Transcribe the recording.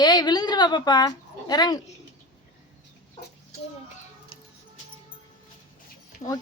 ஏய் விழுந்துருவா பாப்பா, இறங்கு.